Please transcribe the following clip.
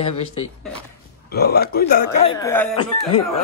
Revista aí. Vou lá, cuidado, cai, que aí é meu canal.